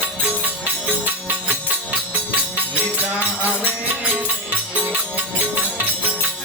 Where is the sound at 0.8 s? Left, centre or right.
Right.